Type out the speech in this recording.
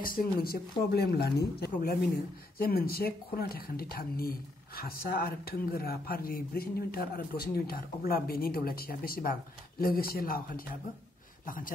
जों मोनसे प्रब्लेम लानि, जाय प्रब्लेमा बेनो जे मोनसे खनाथाइ खान्थि थामनि हासा आरो थोंगोरा फारियै 4 सेन्टिमिटार आरो 6 सेन्टिमिटार, अब्ला बेनि दब्लायथिया बेसेबां, लोगोसे लावखान्थिया।